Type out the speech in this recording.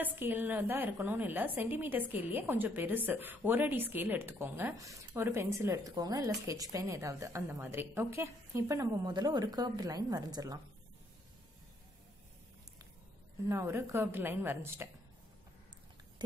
ஸ்கேல்னு தான் இருக்கணும்னு இல்லை, சென்டிமீட்டர் ஸ்கேல்லையே கொஞ்சம் பெருசு ஒரு அடி ஸ்கேல் எடுத்துக்கோங்க. ஒரு பென்சில் எடுத்துக்கோங்க, இல்லை ஸ்கெட்ச் பென் ஏதாவது அந்த மாதிரி. ஓகே, இப்போ நம்ம முதல்ல ஒரு கர்வ்டு லைன் வரைஞ்சிடலாம். நான் ஒரு கர்வ்டு லைன் வரைஞ்சிட்டேன்.